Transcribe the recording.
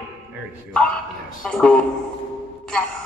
There you go. Yes.